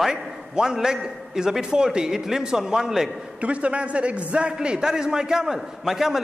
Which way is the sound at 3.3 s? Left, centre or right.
Right.